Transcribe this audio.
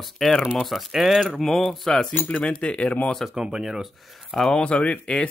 Hermosas, hermosas, simplemente hermosas, compañeros. Vamos a abrir.